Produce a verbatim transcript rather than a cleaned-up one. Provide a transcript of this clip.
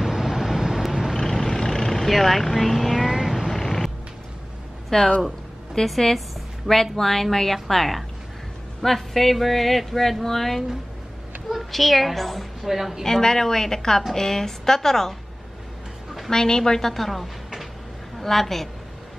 You like my hair? So, this is red wine Maria Clara. My favorite red wine. Cheers! And by the way, the cup is Totoro. My neighbor Totoro. Love it.